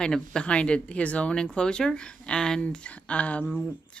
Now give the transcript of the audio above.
Kind of behind his own enclosure, and